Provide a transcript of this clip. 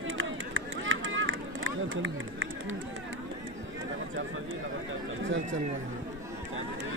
ଚାଲ, ଚାଲ।